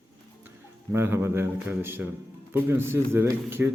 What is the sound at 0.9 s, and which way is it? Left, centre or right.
A man's voice, centre.